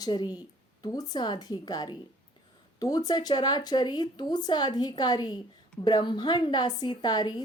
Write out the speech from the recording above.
चरी तूच अधिकारी, तूच चराचरी तूच अधिकारी, ब्रह्मांडासी तारी.